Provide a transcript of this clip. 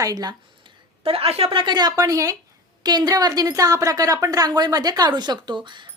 साईडला. तर अशा प्रकारे आपण हे केंद्रवर्धिनीचा हा प्रकार आपण रांगोळीमध्ये काढू शकतो.